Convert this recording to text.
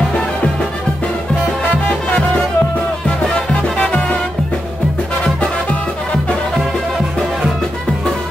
(no speech)